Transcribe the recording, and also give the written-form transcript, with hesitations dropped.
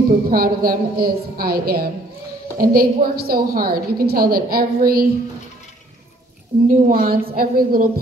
Super proud of them as I am. And they've worked so hard. You can tell that every nuance, every little